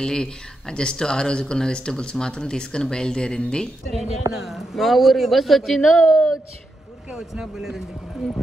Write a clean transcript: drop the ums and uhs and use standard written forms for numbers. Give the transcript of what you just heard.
వెళ్ళి జస్ట్ ఆ రోజుకున్న వెజిటబుల్స్ మాత్రం తీసుకుని బయలుదేరింది. మా ఊరికి బస్సు వచ్చిందో. ఊరికే వచ్చినా పోలేదని చెప్పిన.